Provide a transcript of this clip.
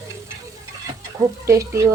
खूप टेस्टी.